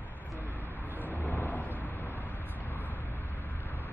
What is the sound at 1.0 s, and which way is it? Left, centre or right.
Vehicle, left.